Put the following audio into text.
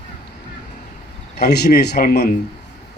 당신의 삶은